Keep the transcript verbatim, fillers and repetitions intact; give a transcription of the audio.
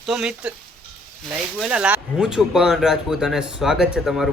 તો મિત્ર લાગ્યું એલા. હું છું પવન રાજપૂત અને સ્વાગત છે તમારું.